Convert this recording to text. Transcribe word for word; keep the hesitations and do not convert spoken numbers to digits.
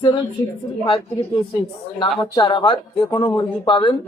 Seven six three five three two six, নাম হচ্ছে আরাফাত। যে কোনো মুরগি পাবেন।